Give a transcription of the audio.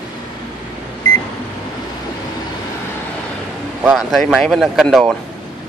Các bạn thấy máy vẫn đang cân đồ này.